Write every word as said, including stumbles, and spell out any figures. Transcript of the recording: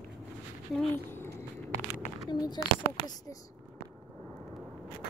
Let me, let me just focus this.